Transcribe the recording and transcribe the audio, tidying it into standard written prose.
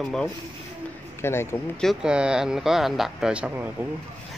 Cái này cũng trước anh có anh đặt rồi xong rồi cũng.